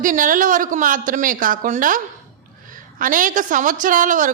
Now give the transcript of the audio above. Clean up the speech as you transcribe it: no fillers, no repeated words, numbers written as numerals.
కొద్ది నెలల వరకు మాత్రమే కాకుండా అనేక సంవత్సరాల వరకు.